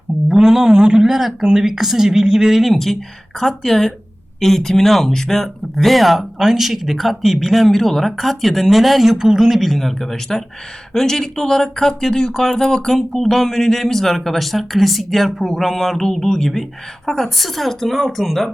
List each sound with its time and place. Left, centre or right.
0.3 s speech: centre